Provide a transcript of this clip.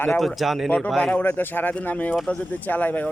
তো জানেনই ভাই। অটো ভাড়া উড়াইতে সারাদিন আমি অটো যদি চালাই ভাই।